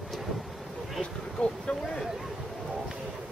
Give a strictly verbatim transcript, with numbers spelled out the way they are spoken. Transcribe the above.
Go.